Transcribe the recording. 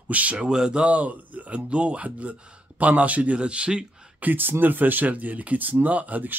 والشعوذة، عنده واحد panaché ديال هذا الشيء، كيتسنى الفشل ديالي، كيتسنى هذيك.